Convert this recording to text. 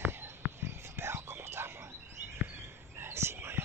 Verbergen wir das mal. Sind wir ja.